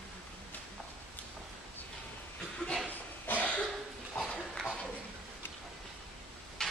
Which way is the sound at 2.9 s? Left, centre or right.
Left.